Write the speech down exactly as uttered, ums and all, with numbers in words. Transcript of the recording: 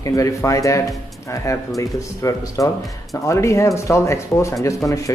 You can verify that I have the latest developer installed. Now I already have installed Xposed. I'm just gonna show